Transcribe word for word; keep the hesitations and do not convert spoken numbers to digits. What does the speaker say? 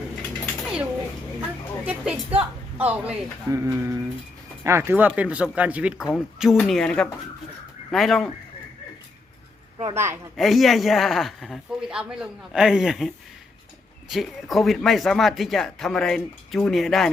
ไม่รู้ มันจะติดก็ออกเลย อืมอืมอ่ะถือว่าเป็นประสบการณ์ชีวิตของจูเนียร์นะครับไหนลอง รอได้ครับ เอ้ยยยา โควิดเอาไม่ลงครับ เอ้ยชิโควิดไม่สามารถที่จะทำอะไรจูเนียร์ได้。